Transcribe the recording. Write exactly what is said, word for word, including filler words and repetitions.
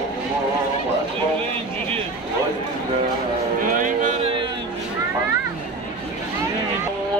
قبله اینجوریه، یا این بره یا اینجوری.